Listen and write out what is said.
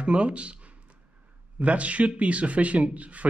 Modes. That should be sufficient for